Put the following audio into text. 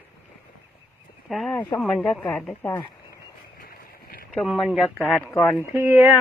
จ้าชมบรรยากาศด้วยจ้า ชมบรรยากาศก่อนเที่ยง